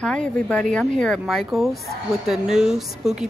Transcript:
Hi everybody, I'm here at Michael's with the new Spooky